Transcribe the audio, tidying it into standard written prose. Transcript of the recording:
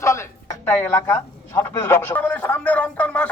চলে। একটা এলাকা সবকিছু ধ্বংস। সামনে রমজান মাস।